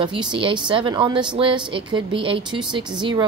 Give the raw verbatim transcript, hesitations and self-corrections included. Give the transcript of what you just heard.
If you see a seven on this list, it could be a two six zero.